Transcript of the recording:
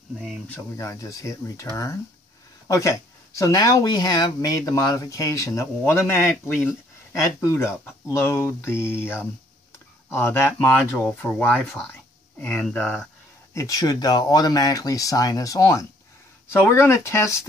Name, so we're going to just hit return. Okay, so now we have made the modification that will automatically, at boot up, load the that module for Wi-Fi, and it should automatically sign us on. So we're going to test